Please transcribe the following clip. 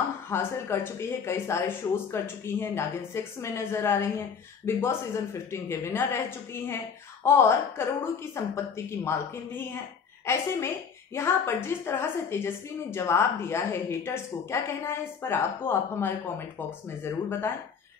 हासिल कर चुकी है, कई सारे शोज कर चुकी हैं, नागिन 6 में नजर आ रही हैं, big boss season 15 के विनर रह चुकी हैं और करोड़ों की संपत्ति की मालकिन भी हैं। ऐसे में यहाँ पर जिस तरह से तेजस्वी ने जवाब दिया है हेटर्स को, क्या कहना है इस पर आपको, आप हमारे कमेंट बॉक्स में जरूर बताएं।